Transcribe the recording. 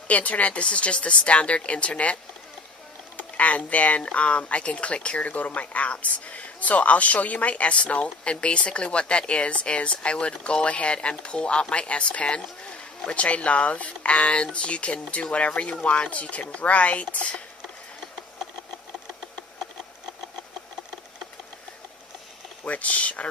Internet, this is just the standard internet. And then I can click here to go to my apps. So I'll show you my S Note, and basically what that is, is I would go ahead and pull out my S Pen, which I love, and you can do whatever you want. You can write, which I don't